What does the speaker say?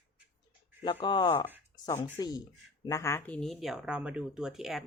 แล้วก็24นะคะ ทีนี้เดี๋ยวเรามาดูตัวที่แอด